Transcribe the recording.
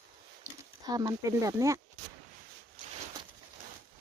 ถ้ามันเป็นแบบเนี้ย